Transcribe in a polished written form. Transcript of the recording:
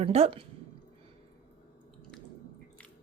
ഉണ്ട്.